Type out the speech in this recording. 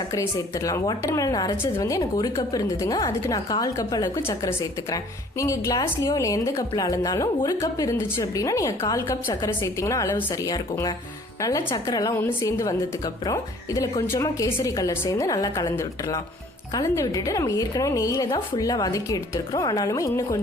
சர்க்கரை சேர்த்துடலாம். வாட்டர்மெலன் அரைச்சது வந்து எனக்கு 1 கப் இருந்ததுங்க. அதுக்கு நான் 1/4 கப் அளவுக்கு சர்க்கரை சேர்த்துக்கிறேன். நீங்கள் கிளாஸ்லேயோ இல்லை எந்த கப்பில் அளந்தாலும் 1 கப் இருந்துச்சு அப்படின்னா நீங்கள் 1/4 கப் சர்க்கரை சேர்த்திங்கன்னா அளவு சரியாக இருக்குங்க. நல்லா சர்க்கரைலாம் ஒன்று சேர்ந்து வந்ததுக்கப்புறம் இதில் கொஞ்சமாக கேசரி கலர் சேர்ந்து நல்லா கலந்து விட்டுறலாம். கலந்து விட்டுட்டு நம்ம ஏற்கனவே நெய்யில தான் ஃபுல்லாக வதக்கி எடுத்துருக்குறோம். ஆனாலுமே இன்னும் கொஞ்சம்